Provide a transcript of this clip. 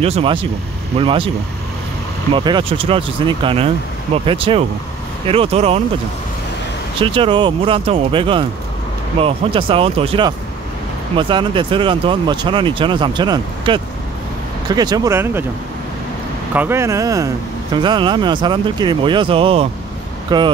음료수 마시고 물 마시고 뭐 배가 출출할 수 있으니까는 뭐 배 채우고 이러고 돌아오는 거죠. 실제로 물 한 통 500원, 뭐 혼자 싸온 도시락 뭐 싸는데 들어간 돈 뭐 1,000원, 2,000원, 3,000원 끝. 그게 전부라는 거죠. 과거에는 등산을 하면 사람들끼리 모여서 그